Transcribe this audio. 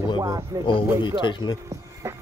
Wherever it takes me.